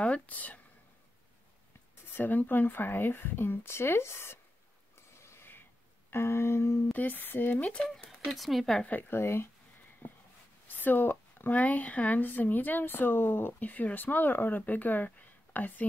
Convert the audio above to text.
About 7.5 inches, and this mitten fits me perfectly. So my hand is a medium, so if you're a smaller or a bigger, I think.